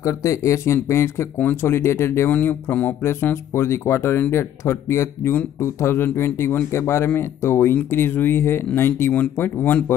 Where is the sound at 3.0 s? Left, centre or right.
Left.